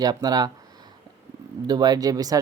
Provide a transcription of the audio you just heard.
যে আপনারা দুবাইয়ের যে ভিসার।